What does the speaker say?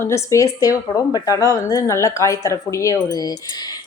கொஞ்சம் ஸ்பேஸ் தேவைப்படும். பட் ஆனால் வந்து நல்லா காய் தரக்கூடிய ஒரு.